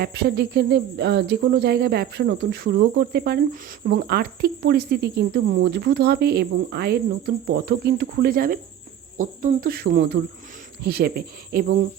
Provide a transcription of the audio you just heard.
ব্যবসার যেখানে যে কোনো জায়গায় ব্যবসা নতুন শুরুও করতে পারেন এবং আর্থিক পরিস্থিতি কিন্তু মজবুত হবে এবং আয়ের নতুন পথও কিন্তু খুলে যাবে অত্যন্ত সুমধুর হিসেবে। এবং।